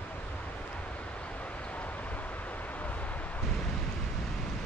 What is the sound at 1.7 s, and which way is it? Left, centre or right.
Vehicle, left.